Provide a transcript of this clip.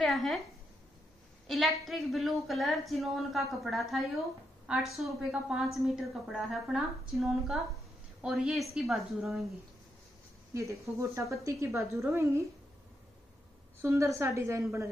है electric blue colour, chinon का कपड़ा था यो, 800 रुपए का 5 मीटर कपड़ा है अपना चिनोन का। और ये इसकी बाजू रहेंगी, ये देखो गोटा पत्ती की बाजू रहेंगी, सुंदर सा डिजाइन बन।